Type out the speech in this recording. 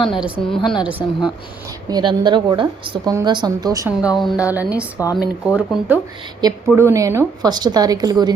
నరసింహ నరసింహ. మీరందరూ కూడా సుఖంగా సంతోషంగా ఉండాలని స్వామిని కోరుకుంటూ, ఎప్పుడూ నేను ఫస్ట్ తారీఖుల గురించి.